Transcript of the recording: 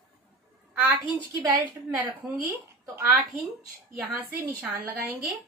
8 inch की belt मैं रखूंगी, तो 8 इंच यहाँ से निशान लगाएंगे।